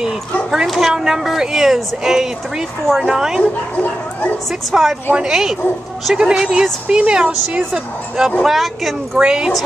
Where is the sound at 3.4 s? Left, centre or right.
Left.